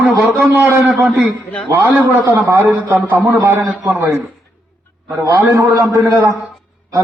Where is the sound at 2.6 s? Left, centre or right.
Right.